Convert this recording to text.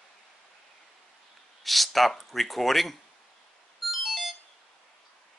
Stop recording.